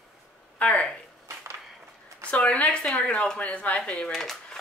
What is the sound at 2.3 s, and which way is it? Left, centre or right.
Speech, left.